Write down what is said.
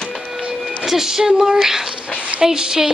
It's a Schindler HT.